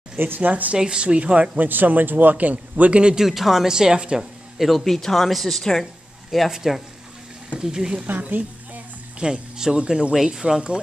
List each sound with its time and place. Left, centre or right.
0.1 s speech: right
0.4 s a man's voice: right
0.7 s speech: right
1.6 s a man's voice: right
3.2 s speech: centre
3.6 s speech: centre
4.2 s speech: centre
6.5 s speech: centre
8.1 s a woman's voice: right
9.2 s speech: centre